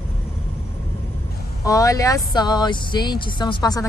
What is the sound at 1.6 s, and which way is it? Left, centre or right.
Speech, centre.